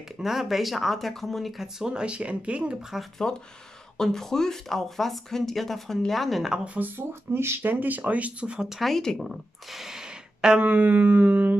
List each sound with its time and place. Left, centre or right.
0.2 s speech: centre
1.9 s speech: centre
3.2 s speech: centre
6.5 s speech: right
6.8 s speech: right
7.6 s speech: right
8.6 s speech: centre
8.9 s speech: centre
10.6 s speech: right